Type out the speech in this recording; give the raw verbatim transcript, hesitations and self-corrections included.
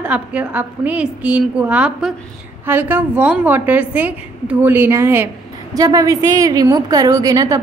आपके अपने स्किन को आप हल्का वार्म वाटर से धो लेना है। जब आप इसे रिमूव करोगे ना तब।